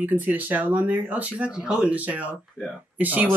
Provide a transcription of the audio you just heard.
You can see the shell on there. Oh, she's actually holding the shell. Yeah. And she